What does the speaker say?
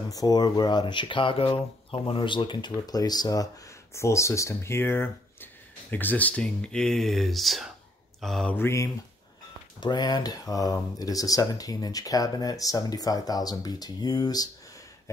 4, we're out in Chicago. Homeowners looking to replace a full system here. Existing is Rheem brand. It is a 17-inch cabinet, 75,000 BTUs.